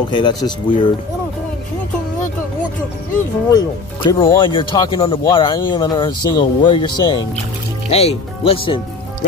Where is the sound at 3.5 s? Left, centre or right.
Centre.